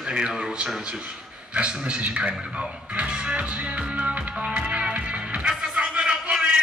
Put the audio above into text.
Any other alternative? That's the message that came with the bowl. That's the sound of the police.